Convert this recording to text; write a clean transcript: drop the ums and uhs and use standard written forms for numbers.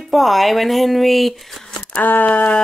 Buy when Henry.